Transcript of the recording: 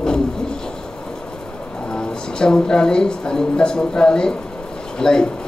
निम्ति शिक्षा मन्त्रालय, स्थानीय विकास मन्त्रालयलाई।